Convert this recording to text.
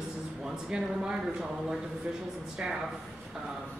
This is once again a reminder to all elected officials and staff.